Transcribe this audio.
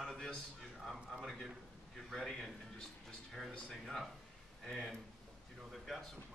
Out of this, I'm going to get ready and just tear this thing up. And, you know, they've got some